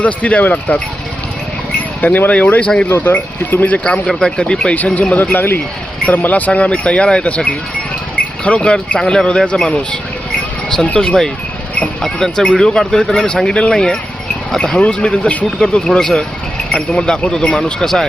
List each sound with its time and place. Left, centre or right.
0.0 s speech: left
2.0 s speech: left
3.0 s speech: left
3.8 s speech: centre
4.9 s speech: left
6.1 s speech: left
10.9 s speech: centre